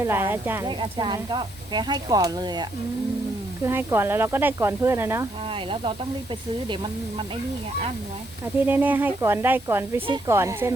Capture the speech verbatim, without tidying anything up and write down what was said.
หลายอาจารย์ เลขอาจารย์ก็แกให้ก่อนเลยอ่ะ อืมคือให้ก่อนแล้วเราก็ได้ก่อนเพื่อนนะเนาะ ใช่แล้วเราต้องรีบไปซื้อเดี๋ยวมันมันไอ้นี่ไงอั้นไว้ ที่แน่ๆให้ก่อนได้ก่อนไปซื้อก่อนใช่ไหม